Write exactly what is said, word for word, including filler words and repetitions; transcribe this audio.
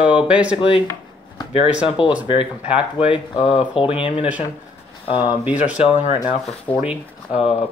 So basically, very simple. It's a very compact way of holding ammunition. Um, these are selling right now for forty. Uh,